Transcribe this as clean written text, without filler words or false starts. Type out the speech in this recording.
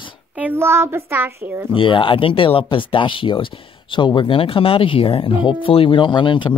They love pistachios. Yeah, I think they love pistachios. So we're going to come out of here, and hopefully we don't run into